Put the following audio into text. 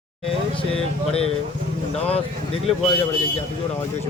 সে মানে না দেখলে বোঝা যাবে না যে এত জোর আওয়াজ হয়েছে।